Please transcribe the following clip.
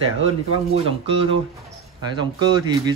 Rẻ hơn thì các bác mua dòng cơ thôi. Đấy, dòng cơ thì ví